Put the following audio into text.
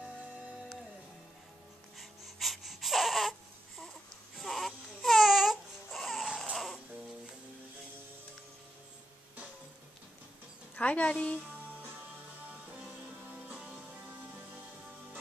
Hi, Daddy.